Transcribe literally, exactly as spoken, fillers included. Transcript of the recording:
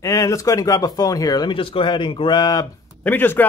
And let's go ahead and grab a phone here. Let me just go ahead and grab, let me just grab